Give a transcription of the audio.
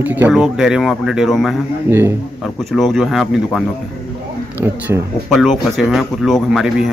वो लोग डेरे में अपने डेरों में हैं जी, और कुछ लोग जो हैं अपनी दुकानों पे। अच्छा। ऊपर लोग फंसे हुए हैं, कुछ लोग हमारे भी हैं।